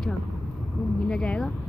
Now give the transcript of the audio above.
वो गिना जाएगा।